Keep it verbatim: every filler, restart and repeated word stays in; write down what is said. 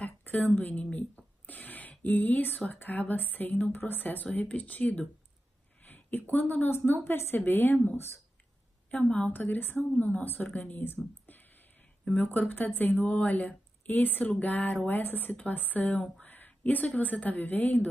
Atacando o inimigo. E isso acaba sendo um processo repetido. E quando nós não percebemos, é uma autoagressão no nosso organismo. E o meu corpo está dizendo, olha, esse lugar ou essa situação, isso que você está vivendo,